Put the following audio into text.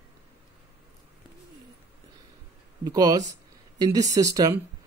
Because in this system